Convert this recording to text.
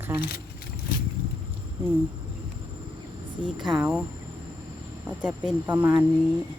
ค่ะ นี่ สีขาว ก็จะเป็นประมาณนี้